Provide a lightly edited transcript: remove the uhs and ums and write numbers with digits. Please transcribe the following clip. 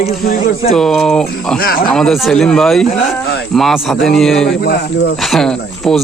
তো আমাদের সেলিম ভাই মাছ হাতে নিয়ে পোজ।